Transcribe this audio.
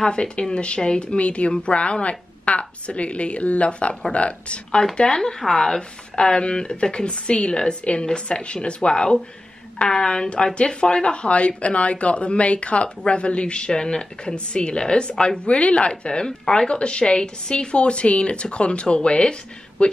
Have it in the shade medium brown. I absolutely love that product. I then have the concealers in this section as well, and I did follow the hype and I got the Makeup Revolution concealers. I really like them. I got the shade C14 to contour with, which